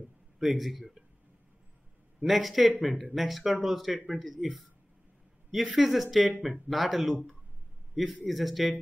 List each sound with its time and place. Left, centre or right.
0.4 s speech: centre
2.1 s speech: centre